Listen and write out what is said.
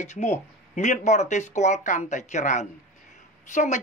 ឈ្មោះមានបរទេសស្គាល់កាន់តែច្រើន។ សូម។